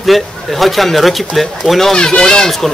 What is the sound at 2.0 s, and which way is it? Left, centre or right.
Speech, left.